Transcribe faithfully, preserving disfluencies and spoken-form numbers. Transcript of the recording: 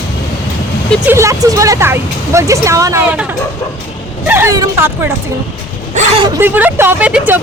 তুই চিল্লাচ্ছিস বলে তাই বলছিস নাওয়া নাওয়া না। তুই এরকম কাজ করে রাখছিস কেন? তুই পুরো টপে তুই চোখ।